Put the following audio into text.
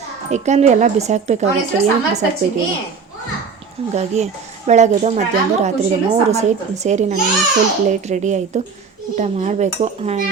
ಯಾಕಂದರೆ ಎಲ್ಲ ಬಿಸಾಕಬೇಕಾಗುತ್ತೆ, ಏನಕ್ಕೆ ಬಿಸಾಕಬೇಕು ಹೇಳಿ? ಹಾಗಾಗಿ ಬೆಳಗ್ಗೆದು, ಮಧ್ಯಾಹ್ನದ, ರಾತ್ರಿದು ಮೂರು ಸೇರಿ ನನ್ನ full plate ready ಆಯಿತು. ಊಟ ಮಾಡಬೇಕು.